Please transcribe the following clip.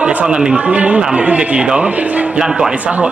Để sau này mình cũng muốn làm một cái việc gì đó lan tỏa đến xã hội.